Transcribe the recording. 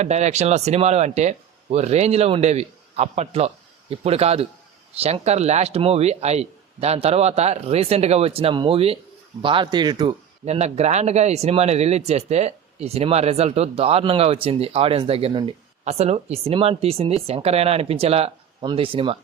డైరెక్షన్లో సినిమాలు అంటే ఓ రేంజ్లో ఉండేవి అప్పట్లో, ఇప్పుడు కాదు. శంకర్ last movie I, దాని తర్వాత రీసెంట్గా వచ్చిన మూవీ భారతీయుడు 2. నిన్న గ్రాండ్గా ఈ సినిమాని రిలీజ్ చేస్తే ఈ సినిమా రిజల్ట్ దారుణంగా వచ్చింది ఆడియన్స్ దగ్గర నుండి. అసలు ఈ సినిమాని తీసింది శంకరేనా అనిపించేలా ఉంది ఈ సినిమా.